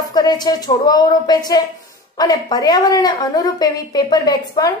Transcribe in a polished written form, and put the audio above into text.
કરે છે, છોડવાઓ રોપે છે અને પર્યાવરણને અનુરૂપ એવી પેપર બેગ્સ પણ.